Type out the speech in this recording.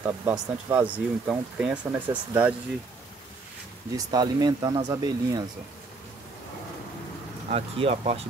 Tá bastante vazio, então tem essa necessidade de estar alimentando as abelhinhas, ó. Aqui, ó, a parte